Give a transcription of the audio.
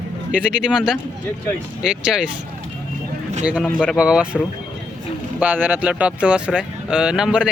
याचं किती म्हणता? 140. एक नंबर बघा वासरू, बाजारातलं टॉपचं वासरू आहे. नंबर.